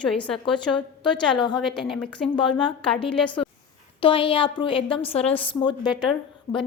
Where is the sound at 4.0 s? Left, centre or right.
Centre.